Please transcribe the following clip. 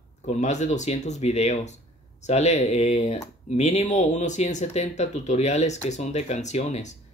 con más de 200 videos. Sale mínimo unos 170 tutoriales que son de canciones.